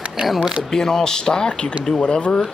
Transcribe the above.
And with it being all stock, you can do whatever.